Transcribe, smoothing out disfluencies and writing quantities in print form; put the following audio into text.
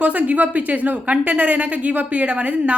కోసం give up ఇచ్చేసినావు. Contender అయినాక give up ఇవ్వడం అనేది నా